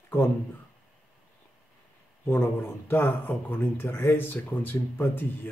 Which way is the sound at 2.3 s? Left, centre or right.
Left.